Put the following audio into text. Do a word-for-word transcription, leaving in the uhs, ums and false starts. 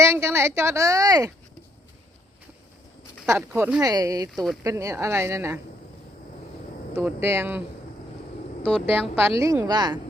แดงจังเลยไอ้จอดเอ้ย ตัดขนให้ตูดเป็นอะไรนั่นน่ะ ตูดแดง ตูดแดงปานลิงว่ะ